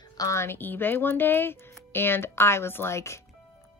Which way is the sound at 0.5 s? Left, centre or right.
Left.